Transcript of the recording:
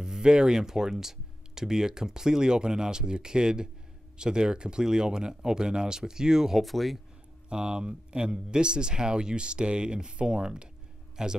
Very important to be a completely open and honest with your kid, so they're completely open and honest with you, hopefully. And this is how you stay informed as a